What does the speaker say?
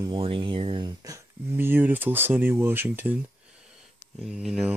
Morning here in beautiful sunny Washington. And, you know,